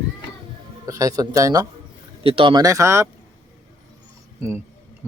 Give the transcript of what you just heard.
ใครสนใจเนาะติดต่อมาได้ครับ